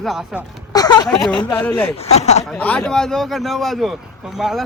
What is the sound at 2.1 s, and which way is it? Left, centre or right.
Speech, centre.